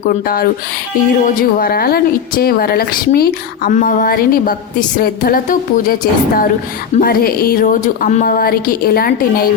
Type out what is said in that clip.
కుంటారు. ఈరోజు వరాలను ఇచ్చే వరలక్ష్మి అమ్మవారిని భక్తి శ్రద్ధలతో పూజ చేస్తారు. మరి ఈరోజు అమ్మవారికి ఎలాంటి